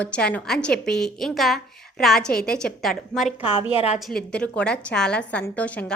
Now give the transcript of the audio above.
వచ్చాను అని చెప్పి ఇంకా రాజు అయితే చెప్తాడు. మరి కావ్య రాజులు ఇద్దరు కూడా చాలా సంతోషంగా.